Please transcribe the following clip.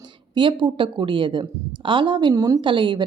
வியப்பூட்டக்கூடியது. ஆலாவின் முன் தலையை.